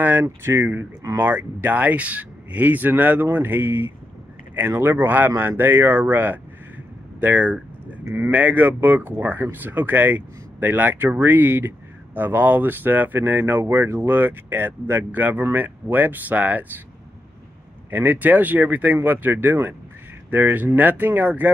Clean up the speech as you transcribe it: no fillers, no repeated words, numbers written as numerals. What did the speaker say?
To Mark Dice, he's another one. He and the Liberal Hivemind, they're mega bookworms, okay? They like to read of all the stuff, and they know where to look at the government websites, and it tells you everything what they're doing. There is nothing our